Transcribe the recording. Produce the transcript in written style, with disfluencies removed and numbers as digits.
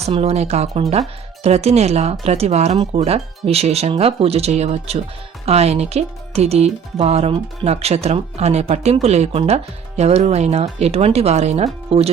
మాసంలోనే కాకుండా ప్రతి నెల, ప్రతి వారం కూడా విశేషంగా పూజ చేయవచ్చు. ఆయనకి తిథి, వారం, నక్షత్రం అనే పట్టింపు లేకుండా ఎవరు అయినా ఎటువంటి వారైనా పూజ.